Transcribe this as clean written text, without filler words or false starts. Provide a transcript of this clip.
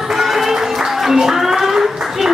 雨安。